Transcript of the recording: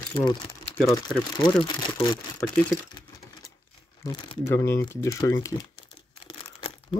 Вот «Пираты Карибского моря», вот такой вот пакетик. Говняненький, дешевенький.